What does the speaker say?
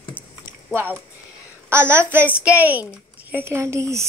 Wow. I love this game. Check out these.